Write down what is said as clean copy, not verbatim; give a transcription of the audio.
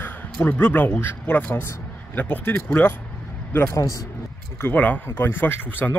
Pour le bleu, blanc, rouge, pour la France. Il a porté les couleurs de la France. Donc voilà, encore une fois, je trouve ça normal.